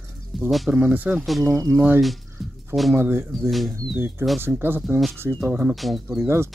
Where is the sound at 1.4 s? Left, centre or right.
Right.